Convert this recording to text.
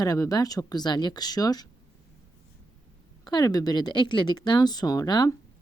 Karabiber çok güzel yakışıyor. Karabiberi de ekledikten sonra.